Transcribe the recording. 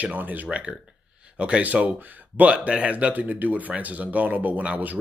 On his record. Okay, so, but that has nothing to do with Francis Ngannou. But when I was